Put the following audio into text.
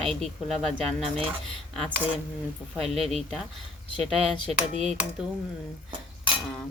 ID খোলা বা যার নামে আছে প্রোফাইলের ইটা, সেটা দিয়ে কিন্তু।